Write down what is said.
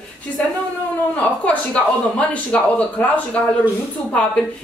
She said, no, no, no, no. Of course, she got all the money. She got all the clout. She got her little YouTube popping.